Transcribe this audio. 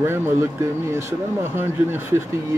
Grandma looked at me and said, I'm 150